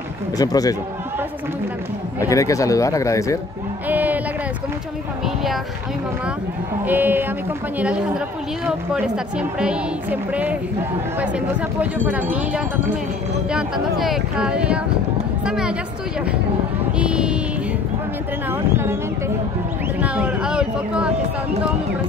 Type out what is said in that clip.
Es un proceso. Un proceso muy grande. ¿A quién hay que saludar, agradecer? Le agradezco mucho a mi familia, a mi mamá, a mi compañera Alejandra Pulido por estar siempre ahí, siempre pues siendo ese apoyo para mí, levantándose cada día. Esta medalla es tuya. Y por mi entrenador, claramente, mi entrenador Adolfo Coa, que está en todo mi proceso.